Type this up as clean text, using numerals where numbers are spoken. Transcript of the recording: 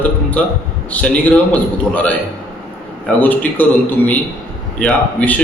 तर तुमचा शनिग्रह मजबूत होणार आहे. या गोष्टी करून तुम्ही या विशेष.